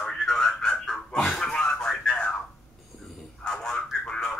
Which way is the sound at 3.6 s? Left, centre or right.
Centre.